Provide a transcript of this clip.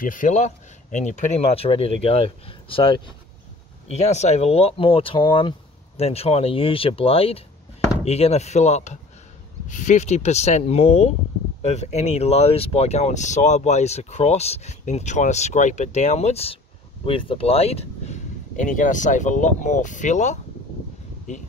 Your filler, and you're pretty much ready to go. So you're going to save a lot more time than trying to use your blade. You're going to fill up 50% more of any lows by going sideways across than trying to scrape it downwards with the blade, and you're going to save a lot more filler.